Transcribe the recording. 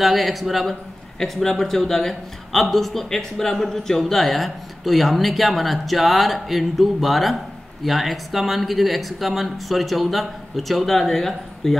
आ गया, x बराबर 14 आ गया। अब दोस्तों x बराबर जो 14 आया है तो हमने क्या माना, 4 इंटू 12, यहाँ x का मान की जगह x का मान सॉरी 14, तो 14 आ जाएगा। तो।